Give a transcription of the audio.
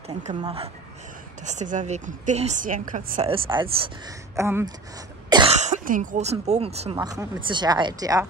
Ich denke mal, dass dieser Weg ein bisschen kürzer ist, als den großen Bogen zu machen. Mit Sicherheit, ja.